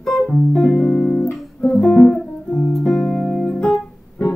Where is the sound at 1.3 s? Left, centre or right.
Centre.